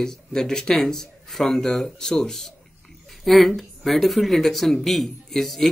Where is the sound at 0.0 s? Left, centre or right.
Centre.